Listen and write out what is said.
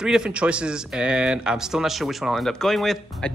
Three different choices, and I'm still not sure which one I'll end up going with. I